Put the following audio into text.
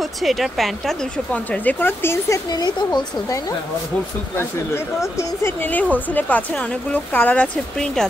হচ্ছে এটার প্যান্টটা 250। যে কোনো 3 সেট নিলেই তো হোলসেল, তাই না? হ্যাঁ, হোলসেল প্রাইস। যে কোনো 3 সেট নিলেই হোলসেলে পাচ্ছেন। অনেকগুলো কালার আছে, প্রিন্ট।